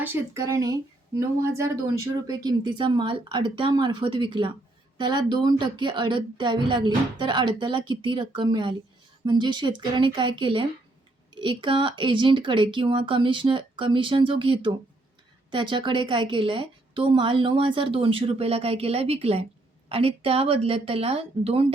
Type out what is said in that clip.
शेतकऱ्याने 9200 रुपये किमतीचा माल अडत्यामार्फत विकला. त्याला 2% अडत द्यावी लागली, तर अडत्याला किती रक्कम मिळाली? म्हणजे शेतकऱ्याने काय केलं आहे, एका एजंटकडे किंवा कमिशन जो घेतो त्याच्याकडे काय केलं आहे, तो माल 9200 रुपयाला काय केला आहे, विकला आहे आणि त्या बदल्यात त्याला 2.